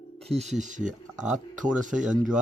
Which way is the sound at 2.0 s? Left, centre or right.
Centre.